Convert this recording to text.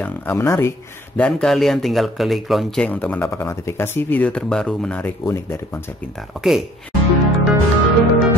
Yang menarik, dan kalian tinggal klik lonceng untuk mendapatkan notifikasi video terbaru menarik unik dari Ponsel Pintar. Oke.